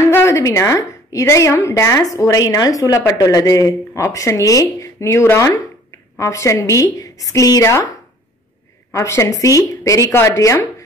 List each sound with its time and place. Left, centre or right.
0.0 s a woman's voice: left